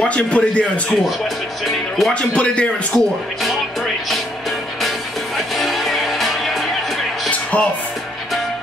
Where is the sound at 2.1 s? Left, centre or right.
Centre.